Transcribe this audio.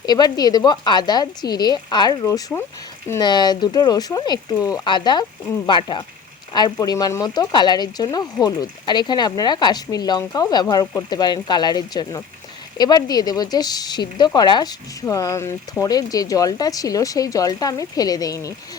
এবার দিয়ে দেবো আদা, জিরে আর রসুন, দুটো রসুন, একটু আদা বাটা আর পরিমাণ মতো কালারের জন্য হলুদ। আর এখানে আপনারা কাশ্মীর লঙ্কাও ব্যবহার করতে পারেন কালারের জন্য। এবার দিয়ে দেবো যে সিদ্ধ করা থোড়ের যে জলটা ছিল সেই জলটা আমি ফেলে দেইনি।